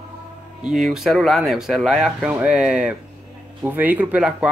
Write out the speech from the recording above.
E o celular, né? O celular é o veículo pela qual